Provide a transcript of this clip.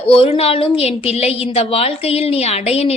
ஒரு நாளும் என் பிள்ளை இந்த வாழ்க்கையில் நீ அடைய.